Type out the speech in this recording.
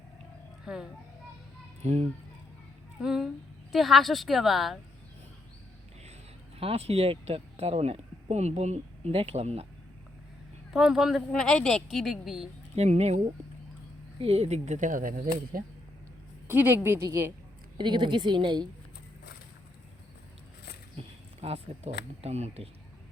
হ্যাঁ। হুম। হুম, তুই হাসস কি আবার? হাসি একটা কারণে, পম পম দেখলাম না। পম পম দেখ না, এই দেখ কি দেখবি। এমনি ও এদিক দিয়ে দেখা যায় না, দেখছে। কি দেখবি এদিকে? এদিকে তো কিছুই নাই। আছে তো মোটামুটি।